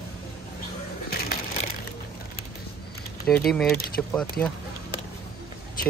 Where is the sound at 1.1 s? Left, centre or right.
Left.